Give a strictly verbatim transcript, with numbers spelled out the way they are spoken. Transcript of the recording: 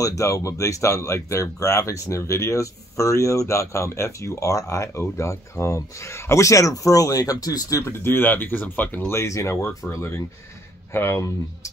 Though, based on like their graphics and their videos. Furio dot com, F U R I O dot com. I wish I had a referral link. I'm too stupid to do that because I'm fucking lazy and I work for a living. Um,